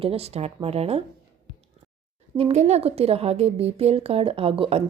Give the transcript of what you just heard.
Start ಮಾಡೋಣ. ನಿಮಗೆಲ್ಲ ಗೊತ್ತಿರೋ ಹಾಗೆ BPL card ಹಾಗೂ.